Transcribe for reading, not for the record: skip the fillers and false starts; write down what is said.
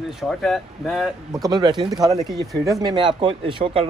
Short है, मैं मुकम्मल वैरायटी नहीं दिखा रहा, लेकिन ये फीडर्स में मैं आपको शो कर।